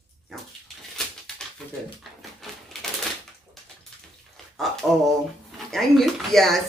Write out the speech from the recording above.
No. We're good. Uh-oh. I knew, yes.